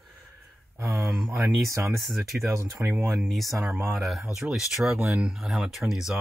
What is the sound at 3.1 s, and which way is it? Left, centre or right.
Speech, centre.